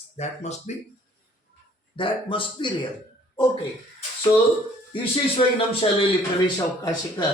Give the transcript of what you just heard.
That must be real. Okay, so ವಿಶೇಷವಾಗಿ ನಮ್ಮ ಶಾಲೆಯಲ್ಲಿ ಪ್ರವೇಶ ಅವಕಾಶಕ್ಕೆ.